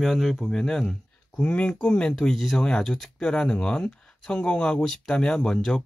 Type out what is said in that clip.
면을 보면은 국민 꿈 멘토 이지성의 아주 특별한 응원, 성공하고 싶다면 먼저